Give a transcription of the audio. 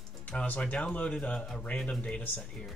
So I downloaded a random data set here.